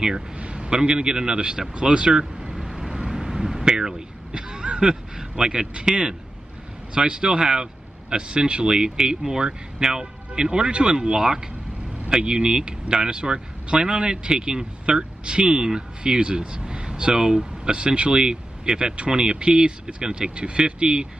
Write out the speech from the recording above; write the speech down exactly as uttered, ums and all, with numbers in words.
Here, but I'm gonna get another step closer, barely, like a ten. So I still have essentially eight more. Now, in order to unlock a unique dinosaur, plan on it taking thirteen fuses. So essentially, if at twenty a piece, it's gonna take two fifty.